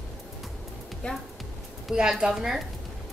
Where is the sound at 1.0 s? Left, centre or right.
Left.